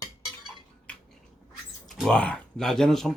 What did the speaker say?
와, 낮에는.